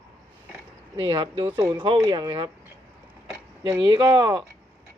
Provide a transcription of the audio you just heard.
นี่ครับ ดูศูนย์ข้อเหวี่ยงเลยครับ อย่างนี้ก็